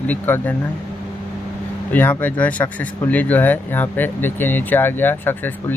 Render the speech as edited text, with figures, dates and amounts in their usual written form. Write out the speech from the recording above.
Click कर देना है। तो यहाँ पे जो है सक्सेसफुली जो है यहाँ पे देखिए नीचे आ गया सक्सेसफुली।